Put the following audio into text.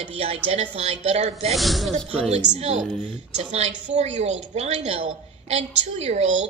Be identified, but are begging for the public's help to find 4-year-old Rhino and 2-year-old.